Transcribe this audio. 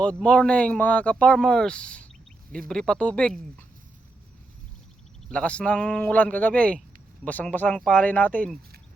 Good morning mga ka-farmers. Libre pa tubig. Lakas ng ulan kagabi. Basang-basang palay natin.